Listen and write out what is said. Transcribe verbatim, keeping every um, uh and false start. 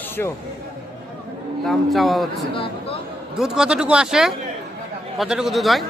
দাম চাওয়া হচ্ছে। দুধ কতটুকু আসে? কতটুকু দুধ হয়?